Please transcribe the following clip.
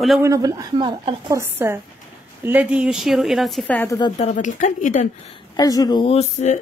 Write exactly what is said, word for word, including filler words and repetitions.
ألون بالأحمر القرص الذي يشير إلى ارتفاع عدد ضربات القلب. إذن الجلوس.